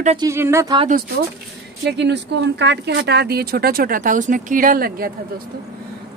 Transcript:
छोटा चिचिंडा था दोस्तों, लेकिन उसको हम काट के हटा दिए, छोटा छोटा था, उसमें कीड़ा लग गया था दोस्तों।